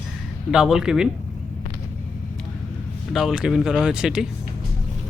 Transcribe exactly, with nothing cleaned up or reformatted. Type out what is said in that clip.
Double cabin, double cabin করা হয়েছে এটি।